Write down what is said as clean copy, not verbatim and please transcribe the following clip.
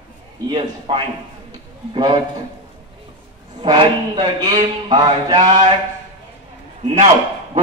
Yes, fine. Get set. And the game starts now.